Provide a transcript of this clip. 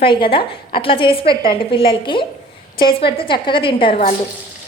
కదా, అట్లా చేసి పెట్టండి పిల్లలకి. చేసి పెడితే చక్కగా తింటారు వాళ్ళు.